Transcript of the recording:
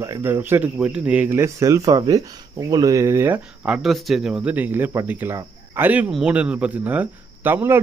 இந்த வெப்சைட்டுக்கு போயிட்டு நீங்களே செல்ஃபாகவே உங்களுடைய அட்ரஸ் சேஞ்சை வந்து நீங்களே பண்ணிக்கலாம். அறிவிப்பு 3 என்னன்னு பார்த்தீங்கன்னா, தமிழ்நாடு.